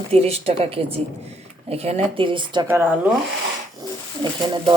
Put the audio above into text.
30 টাকা কেজি। এখানে 30 টাকার আলু, এখানে।